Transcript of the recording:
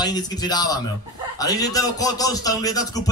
vždycky přidávám, jo. A když jdete okolo toho stanu, kde je ta skupina,